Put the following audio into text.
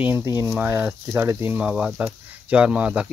3 माह या 3.5 माह बाद तक, 4 माह तक।